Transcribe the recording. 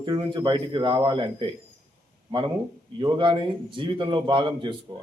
ఒత్తిడి నుంచి బయటికి రావాలి అంటే మనము యోగాని జీవితంలో భాగం చేసుకోవాలి.